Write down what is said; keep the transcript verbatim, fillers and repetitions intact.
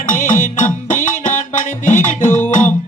நம்பி நான் பணிந்திடுவோம்.